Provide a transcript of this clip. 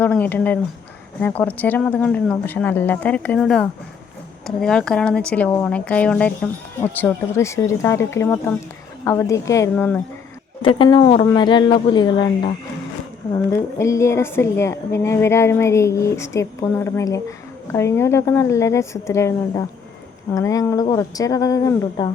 തുടങ്ങിയിട്ടുണ്ടായിരുന്നു. ഞാൻ കുറച്ച് നേരം അത് കണ്ടിരുന്നു. പക്ഷെ നല്ല തിരക്കായിരുന്നു കേട്ടോ. അത്രയധികം ആൾക്കാരാണെന്ന് വെച്ചില്ല. ഓണമൊക്കെ ആയതുകൊണ്ടായിരിക്കും. ഉച്ചതൊട്ട് തൃശ്ശൂർ താലൂക്കിൽ മൊത്തം അവധിയൊക്കെ ആയിരുന്നു അന്ന്. ഇതൊക്കെ നോർമലുള്ള പുലികളുണ്ടാ, അതുകൊണ്ട് വലിയ രസമില്ല. പിന്നെ ഇവരാരും മര്യാദയ്ക്ക് സ്റ്റെപ്പൊന്നും ഇടണില്ല. കഴിഞ്ഞ കൊല്ലമൊക്കെ നല്ല രസത്തിലായിരുന്നു കേട്ടോ. അങ്ങനെ ഞങ്ങൾ കുറച്ച് നേരം അതൊക്കെ കണ്ടു കേട്ടോ.